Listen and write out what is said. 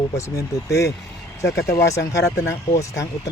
vūpasamentu te. Sakkatvā saṅgharatanaṃ osathaṃ uttamaṃ